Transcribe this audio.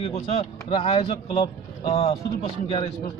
छ र आयोजक क्लब सुदूरपश्चिम 11 स्पोर्ट्स।